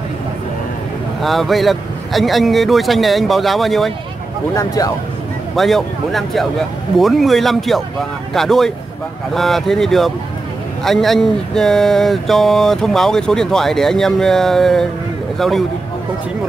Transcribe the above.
À, vậy là anh đuôi xanh này anh báo giá bao nhiêu anh? 45 triệu. Bao nhiêu? 45 triệu rồi ạ. 45 triệu. Vâng ạ. Cả đuôi. Vâng, cả đuôi. À, thế thì được. Anh cho thông báo cái số điện thoại để anh em giao lưu đi. 09.